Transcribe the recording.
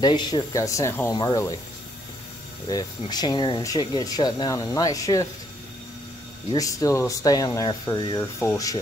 Day shift got sent home early. But if machinery and shit gets shut down in night shift, you're still staying there for your full shift.